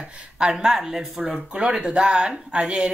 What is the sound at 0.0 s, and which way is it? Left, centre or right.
Speech, centre.